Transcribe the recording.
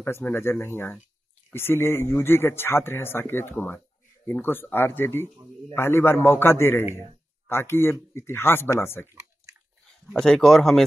Campus में नजर नहीं आए। इसीलिए यूजी के छात्र हैं साकेत कुमार, इनको आरजेडी पहली बार मौका दे रही है ताकि ये इतिहास बना सके। अच्छा, एक और हमें।